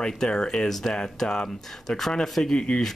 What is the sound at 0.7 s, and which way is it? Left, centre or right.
Speech, centre.